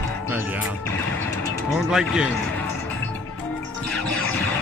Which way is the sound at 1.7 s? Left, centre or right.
Centre.